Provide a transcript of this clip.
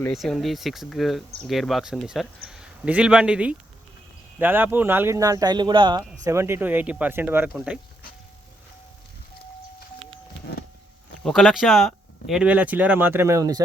AC ఉంది, 6 gear box ఉంది sir. Diesel బండి ఇది. దాదాపు నాలుగు నాలుగు టైర్లు కూడా 70 to 80% వరకు ఉంటాయి. 1,07,000 చిల్లర మాత్రమే ఉంది సార్.